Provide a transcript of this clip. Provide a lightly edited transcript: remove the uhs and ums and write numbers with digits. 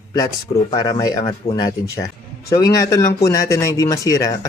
flat screw para maiangat po natin siya. So ingatan lang po natin na hindi masira.